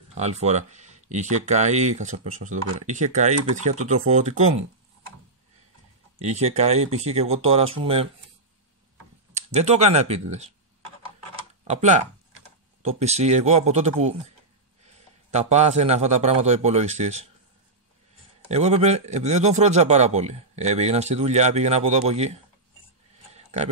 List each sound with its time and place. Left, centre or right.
0.1 s speech: centre
6.2 s a man's voice: centre
9.5 s a man's voice: centre
11.6 s a man's voice: centre
15.3 s a man's voice: centre
18.5 s a man's voice: centre
23.3 s a sound: centre